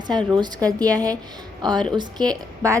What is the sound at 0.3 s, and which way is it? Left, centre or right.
A woman's voice, centre.